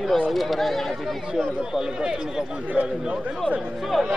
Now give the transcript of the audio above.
Io farei una petizione per fare il prossimo Cultura.